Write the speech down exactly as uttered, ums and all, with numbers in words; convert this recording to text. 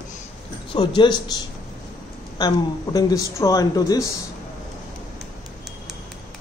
So just I'm putting this straw into this.